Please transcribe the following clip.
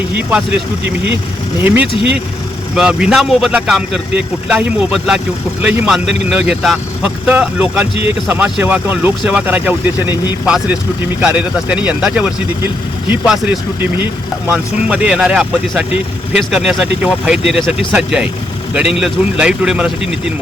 ही pass rescue team ही नेहमीच ही विना मोबदला काम करते. कुठलाही मोबदला किंवा कुठलंही मानधन न घेता फक्त लोकांची एक समाजसेवा किंवा लोकसेवा करायच्या उद्देशाने ही pass rescue team ही कार्यरत असते आणि यंदाच्या वर्षी देखील ही pass rescue team ही मान्सूनमध्ये येणाऱ्या आपत्तीसाठी फेस करण्यासाठी किंवा फाईट देण्यासाठी सज्ज आहे. गडहिंग्लजहून लाईव्ह टुडे मराठी, नितीन.